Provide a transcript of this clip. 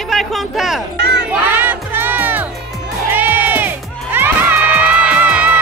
Vai contar? 4, 3.